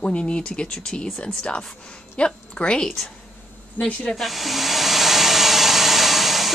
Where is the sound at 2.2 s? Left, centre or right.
Centre.